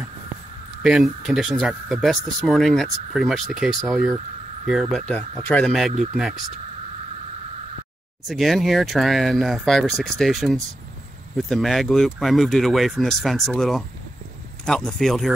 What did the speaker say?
Band conditions aren't the best this morning. That's pretty much the case all year here, but I'll try the Magloop next. Once again here, trying 5 or 6 stations with the Magloop. I moved it away from this fence a little out in the field here.